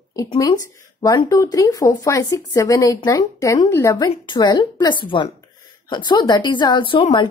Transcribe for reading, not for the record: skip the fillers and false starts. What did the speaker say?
It means 1, 2, 3, 4, 5, 6, 7, 8, 9, 10, 11, 12 plus 1. So that is also